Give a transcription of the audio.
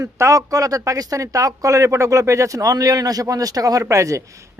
তাওয়াক্কল অর্থাৎ পাকিস্তানি তাওয়াক্কলের এই প্রোডাক্টগুলো পেয়ে যাচ্ছেন অনলি 950 টাকা অফার প্রাইজে।